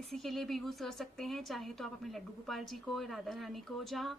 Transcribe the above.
किसी के लिए भी यूज कर सकते हैं, चाहे तो आप अपने लड्डू गोपाल जी को, राधा रानी को, या।